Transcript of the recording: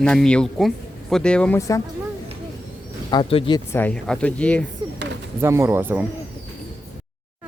На мілку подивимося. А тоді цей, а тоді за морозивом.